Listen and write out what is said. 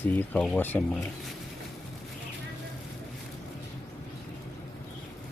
สีเขาบ่เสมอ